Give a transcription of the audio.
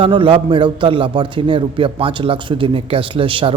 લાભ મેળવતા લાભાર્થીને રૂપિયા 5 લાખ સુધીની કેશલેસ સારવાર.